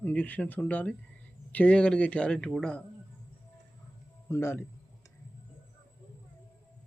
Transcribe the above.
Injections ఉండాలి, చేయగలిగే talent కూడా ఉండాలి.